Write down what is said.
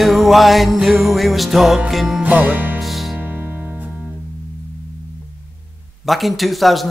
I knew he was talking bollocks. Back in 2000.